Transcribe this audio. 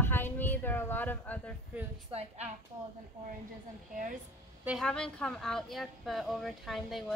Behind me, there are a lot of other fruits like apples and oranges and pears. They haven't come out yet, but over time they will.